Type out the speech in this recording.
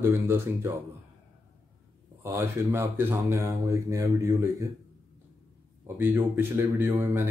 देवेंद्र सिंह चावला। आज फिर मैं आपके सामने आया हूँ एक नया वीडियो लेके। अभी जो पिछले वीडियो में मैंने